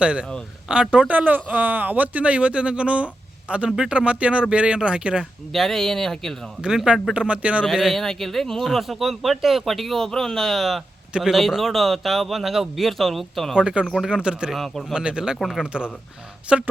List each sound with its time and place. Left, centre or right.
0.0 s speech: right
1.0 s speech: right; by 5.3 s centre
5.5 s a man's voice: centre
7.1 s speech: right
7.7 s speech: centre
13.6 s speech: centre
14.5 s speech: centre
14.9 s speech: centre
15.4 s speech: centre
15.6 s speech: centre